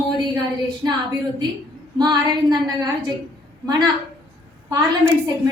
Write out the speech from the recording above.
మోదీ గారు చేసిన అభివృద్ధి, మా అరవింద్ అన్న గారు మన పార్లమెంట్ సెగ్మెంట్.